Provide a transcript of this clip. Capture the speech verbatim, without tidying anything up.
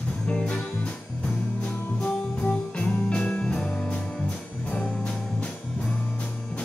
(no speech)